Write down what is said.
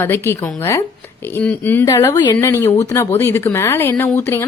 வதக்கிக்கோங்க. இந்த அளவு எண்ணெய் நீங்கள் ஊற்றினா போதும். இதுக்கு மேலே எண்ணெய் ஊற்றுனீங்கன்னா